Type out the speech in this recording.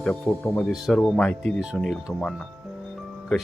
त्या फोटोमध्ये सर्व माहिती दिसून येईल तुम्हाला.